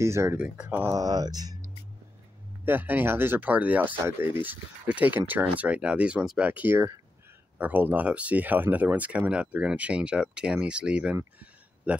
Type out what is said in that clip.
He's already been caught. Yeah, anyhow, these are part of the outside babies. They're taking turns right now. These ones back here are holding off. See how another one's coming up. They're going to change up. Tammy's leaving. Left.